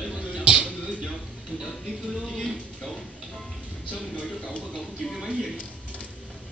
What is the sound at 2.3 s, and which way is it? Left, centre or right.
Speech, centre.